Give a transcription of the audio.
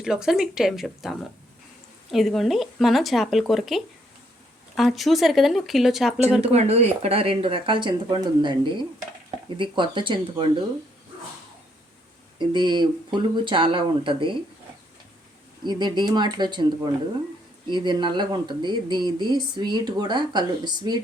ఒకసారి మీకు టైం చెప్తాము. ఇదిగోండి, మనం చేపల కూరకి చూసారు కదండి, 1 కిలో చేపల వరకు. చింతపండు ఇక్కడ 2 రకాల చింతపండు ఉందండి. ఇది కొత్త చింతపండు, ఇది పులుపు చాలా ఉంటుంది. ఇది డీమార్ట్లో చింతపండు, ఇది నల్లగా ఉంటుంది. ఇది స్వీట్ కూడా స్వీట్.